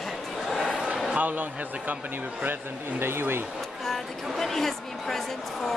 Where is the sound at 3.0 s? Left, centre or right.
Right.